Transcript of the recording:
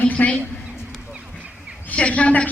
Sierżanta.